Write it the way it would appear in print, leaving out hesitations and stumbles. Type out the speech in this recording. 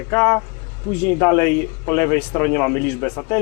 Później dalej po lewej stronie mamy liczbę satelit.